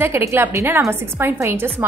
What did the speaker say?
கிடைக்கல அப்படின்னா நம்ம 6.5 இன்ச்சஸ்.